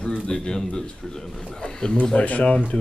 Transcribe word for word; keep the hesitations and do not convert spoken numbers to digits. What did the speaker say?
Approve the agenda as presented. Been moved by Sean to